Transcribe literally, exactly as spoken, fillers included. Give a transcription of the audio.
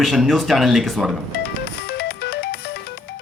Vision news ചാനലിലേക്ക് സ്വാഗതം.